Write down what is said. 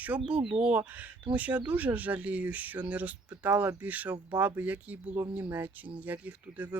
Що було. Тому що я дуже жалію, що не розпитала більше в баби, як їй було в Німеччині, як їх туди.